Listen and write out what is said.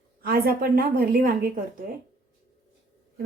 आज आपण ना भरली वांगी करतोय.